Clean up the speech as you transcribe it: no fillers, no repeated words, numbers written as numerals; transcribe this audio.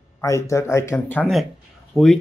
That I can connect with.